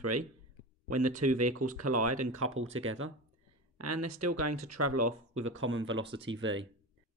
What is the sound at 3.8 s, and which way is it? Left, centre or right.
Speech, right.